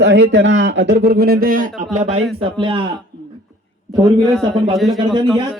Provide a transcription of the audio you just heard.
आहे, त्यांना आदरपूर्वक विनंती आहे, आपल्या बाईक्स, आपल्या फोर व्हीलर्स आपण बाजूला करायचे आणि या.